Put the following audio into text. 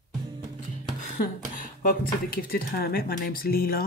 Welcome to the Gifted Hermit. My name's Leilah.